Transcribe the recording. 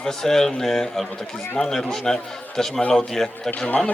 Weselny albo takie znane różne też melodie. Także mamy.